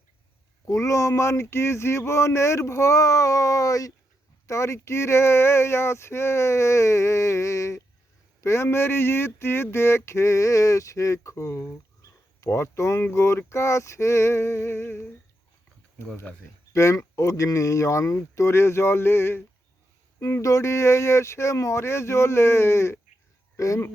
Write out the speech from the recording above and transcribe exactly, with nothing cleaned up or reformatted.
কুলমান কি জীবনের ভয় তার কি রে আছে, প্রেমের ইতি দেখে শেখো পতঙ্গর কাছে। গোর কাছে। প্রেম অগ্নি অন্তরে জ্বলে, দড়িয়ে এসে মরে জ্বলে। প্রেম।